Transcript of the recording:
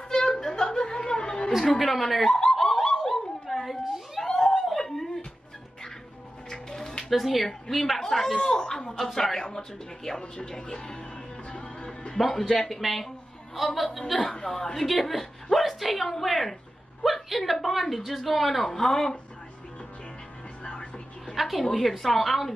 This group get on my nerves. Oh my God. Listen here. We ain't about to start this. I want your jacket. I want your jacket. I want your jacket. Bump the jacket, man. Oh, but what is Taeyong wearing? What in the bondage is going on, huh? I can't even hear the song. I don't even.